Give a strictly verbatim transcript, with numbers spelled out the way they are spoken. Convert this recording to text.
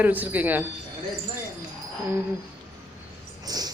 வச்சுருக்கீங்க? ம்.